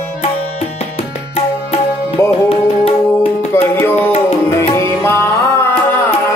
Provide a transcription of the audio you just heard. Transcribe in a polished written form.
બહુ કહ્યો નહીં.